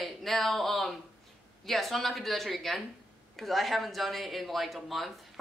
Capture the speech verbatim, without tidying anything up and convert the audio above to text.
Now, um, yeah, so I'm not gonna do that trick again, because I haven't done it in like a month.